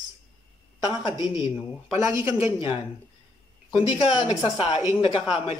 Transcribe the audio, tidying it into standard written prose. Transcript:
Tanga ka din eh, no? Palagi kang ganyan. Kung di ka nagsasaing, nagkakamali.